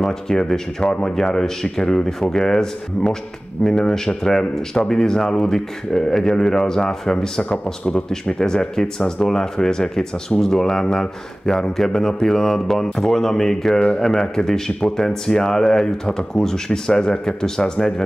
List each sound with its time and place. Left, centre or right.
0.0 s speech: centre
7.4 s speech: left; by 13.7 s centre
13.7 s speech: left